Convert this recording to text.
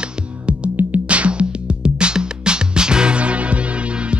(no speech)